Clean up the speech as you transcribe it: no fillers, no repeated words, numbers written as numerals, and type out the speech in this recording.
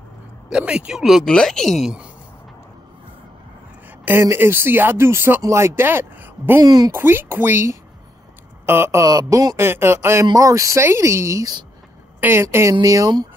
That make you look lame. And if, see, I do something like that, boom, Queequeg, boom, and Mercedes and them.